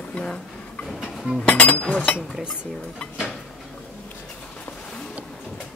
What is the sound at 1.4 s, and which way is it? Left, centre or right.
Speech, left.